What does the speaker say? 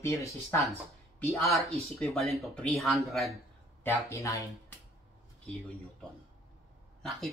P resistance. PR is equivalent to 339 kilonewton. Nakita